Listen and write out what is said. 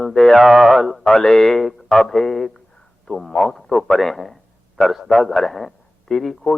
दयाल अलेख अभेख, तू मौत तो परे है, तरसदा घर है, तेरी कोई।